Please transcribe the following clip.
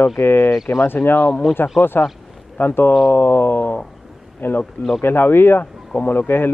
Creo que me ha enseñado muchas cosas, tanto en lo que es la vida como lo que es el